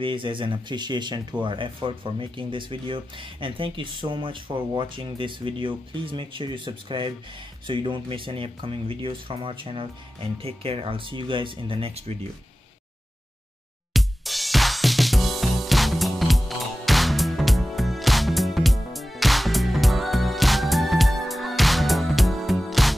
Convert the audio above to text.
As an appreciation to our effort for making this video. And thank you so much for watching this video. Please make sure you subscribe so you don't miss any upcoming videos from our channel, and take care. I'll see you guys in the next video.